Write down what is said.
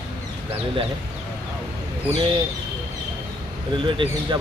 झालेले आहे. पुणे रेल्वे स्टेशनच्या.